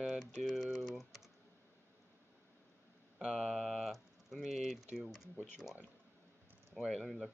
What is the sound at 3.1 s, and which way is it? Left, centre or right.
Speech, centre.